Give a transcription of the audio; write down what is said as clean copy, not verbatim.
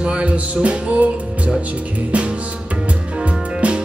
Smile og soul, touch a kiss.